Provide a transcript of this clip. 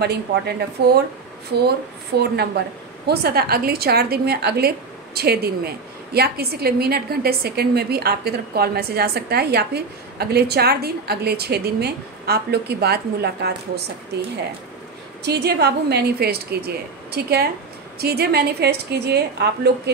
बड़ी इंपॉर्टेंट है। 444 नंबर हो सकता है अगले 4 दिन में, अगले 6 दिन में, या किसी के लिए मिनट, घंटे, सेकंड में भी आपकी तरफ कॉल मैसेज आ सकता है, या फिर अगले 4 दिन, अगले 6 दिन में आप लोग की बात मुलाकात हो सकती है। चीज़ें बाबू मैनिफेस्ट कीजिए, ठीक है, चीज़ें मैनिफेस्ट कीजिए आप लोग के।